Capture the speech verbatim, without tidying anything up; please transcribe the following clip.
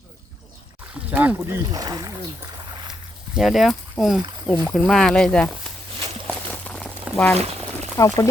จากพอดี เดี๋ยวเดี๋ยวอุ้มอุ้มขึ้นมาเลยจ้ะ วานเอาพอดี.